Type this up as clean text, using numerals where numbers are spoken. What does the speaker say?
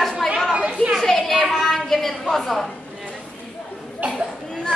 Majd valahogy kísérje már engemet haza. Na.